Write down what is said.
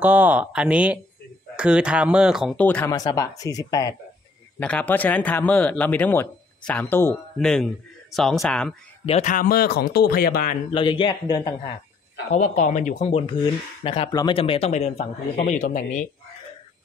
ก็อันนี้ คือ timer ของตู้ทามาซาบะ 48 นะครับ เพราะฉะนั้น timer เรามีทั้งหมด 3 ตู้ 1 2 3 เดี๋ยว timer ของตู้พยาบาลเราจะแยกเดินต่างหาก เพราะว่ากองมันอยู่ข้างบนพื้นนะครับ เราไม่จำเป็นต้องไปเดินฝั่งพื้นเพราะมันอยู่ตำแหน่งนี้